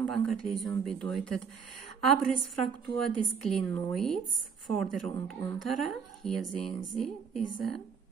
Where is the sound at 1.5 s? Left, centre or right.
Right.